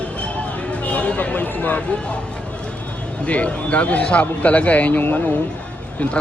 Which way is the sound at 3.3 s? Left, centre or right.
Left.